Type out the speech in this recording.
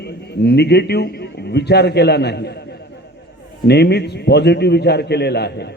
Negative विचार केला नाही, नेहमीच पॉझिटिव्ह विचार केलेला आहे.